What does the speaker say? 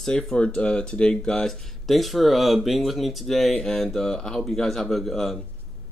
Say for today, guys. Thanks for being with me today, and I hope you guys have a